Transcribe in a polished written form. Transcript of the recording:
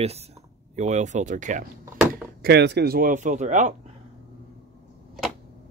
With the oil filter cap. Okay, let's get this oil filter out.